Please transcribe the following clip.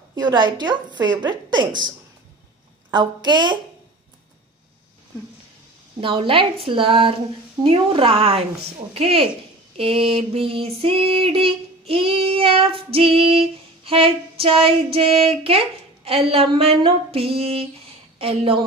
You write your favorite things. Okay. Now let's learn new rhymes. Okay. A, B, C, D, E, F, G, H, I, J, K, L, M, N, O, P, L, O,